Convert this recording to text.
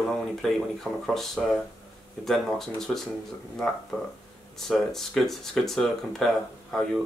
When you play, when you come across the Denmarks and the Switzerlands and that, but it's good. It's good to compare how you.